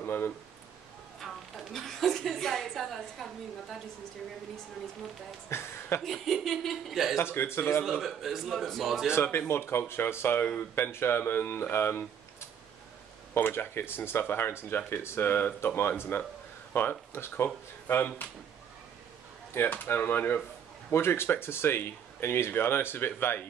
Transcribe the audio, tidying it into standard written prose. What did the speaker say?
The moment? Oh, I was going to say, it sounds like it's kind of music my dad listens to, reminiscing on his mod days. Yeah, That's good. So it's a little bit mod, yeah. So a bit mod culture. So Ben Sherman, bomber jackets and stuff, like Harrington jackets, Doc Martens and that. All right, that's cool. Yeah, and remind you of what do you expect to see in your music video? I know it's a bit vague.